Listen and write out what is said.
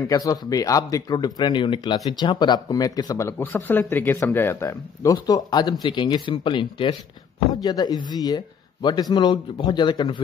कैसे हो सभी? आप देख रहे हो different unique classes, जहां पर आपको मैथ के सवालों को सबसे अलग तरीके से समझाया जाता है। दोस्तों आज हम सीखेंगे सिंपल इंटरेस्ट। बहुत ज़्यादा इजी है, बट इसमें लोग बहुत ज़्यादा कंफ्यूज।